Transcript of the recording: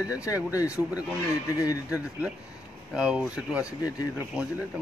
ଯେ ସେ ଗୋଟେ ଇସ୍ୟୁ ଉପରେ କ'ଣ ଟିକେ ଇରିଟେଟ୍ ଥିଲେ, ଆଉ ସେଠୁ ଆସିକି ଏଠି ଯେତେବେଳେ ପହଞ୍ଚିଲେ।